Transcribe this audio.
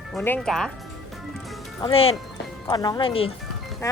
หมูเด้งจ๋า ออมเล็ตกอดน้องหน่อยดิ